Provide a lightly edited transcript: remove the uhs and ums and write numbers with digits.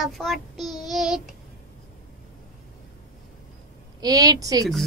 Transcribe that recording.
48. 8 6.